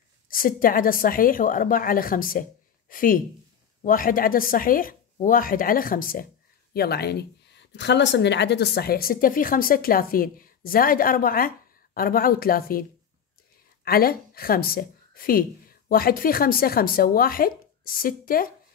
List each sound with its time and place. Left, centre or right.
0.3 s speech: left
13.8 s speech: left